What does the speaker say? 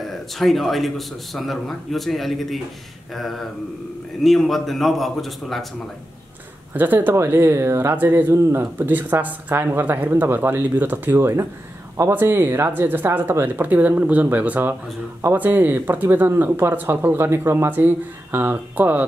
छैन अहिलेको सन्दर्भमा। यो चाहिँ अलिकति नियमबद्ध नभएको जस्तो लाग्छ मलाई। जस्तै तपाईँहरूले राज्यले जुन 250 कायम गर्दाखेरि पनि तपाईँहरूको अलिअलि विरोध त थियो होइन। अब चाहिँ राज्य जस्तै आज तपाईँहरूले प्रतिवेदन पनि बुझाउनु भएको छ, अब चाहिँ प्रतिवेदन उप छलफल गर्ने क्रममा चाहिँ।